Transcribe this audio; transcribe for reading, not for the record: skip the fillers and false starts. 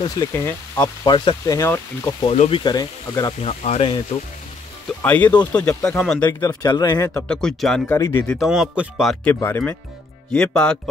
लिखे हैं, आप पढ़ सकते हैं और इनको फॉलो भी करें अगर आप यहाँ आ रहे हैं तो। आइए दोस्तों, जब तक हम अंदर की तरफ चल रहे हैं तब तक कुछ जानकारी दे देता हूँ आपको इस पार्क के बारे में। ये पार्क।